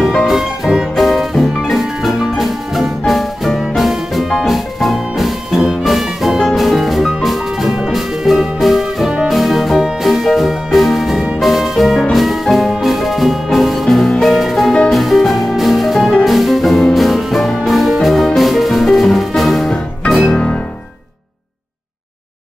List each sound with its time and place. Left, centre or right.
0.2 s music: centre
20.2 s music: centre